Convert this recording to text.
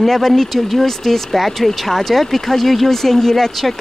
Never need to use this battery charger because you're using electric.